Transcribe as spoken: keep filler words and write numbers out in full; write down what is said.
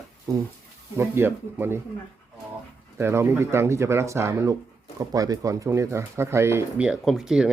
อืม รถเหยียบวันนี้ ขึ้นมา แต่เราไม่มีตังค์ที่จะไปรักษามันลูกก็ปล่อยไปก่อนช่วงนี้นะถ้าใครมีความคิดเห็น